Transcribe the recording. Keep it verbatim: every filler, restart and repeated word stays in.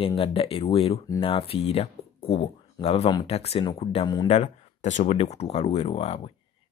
Ng'adda e Luweero n'afiira ku kkubo nga bava mu takisi eno okudda mu ndala, tasobodde kutuuka Luweero waabwe.